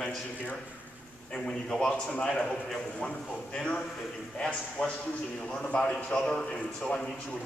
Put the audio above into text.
Here. And when you go out tonight, I hope you have a wonderful dinner, that you ask questions and you learn about each other. And until I meet you again.